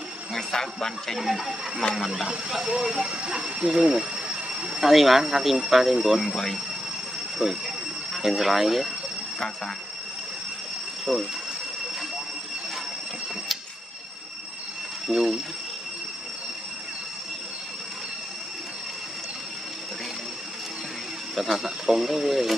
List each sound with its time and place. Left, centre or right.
0.3 s speech: centre
1.2 s speech: centre
2.2 s speech: centre
4.8 s speech: centre
6.3 s speech: centre
7.3 s speech: centre
11.1 s speech: centre
15.0 s speech: centre
21.4 s speech: centre